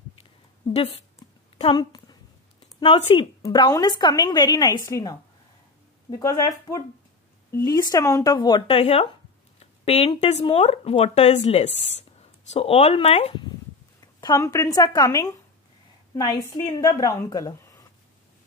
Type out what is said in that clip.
Thumb. Now see, brown is coming very nicely now because I have put least amount of water here. Paint is more, water is less. So all my thumbprints are coming nicely in the brown color.